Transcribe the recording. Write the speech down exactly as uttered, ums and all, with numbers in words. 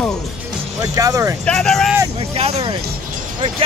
We're gathering. Gathering! We're gathering. We're gathering.